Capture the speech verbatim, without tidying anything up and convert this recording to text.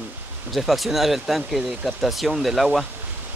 Refaccionar el tanque de captación del agua.